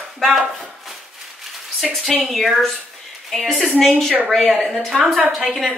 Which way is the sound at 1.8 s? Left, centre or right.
Centre.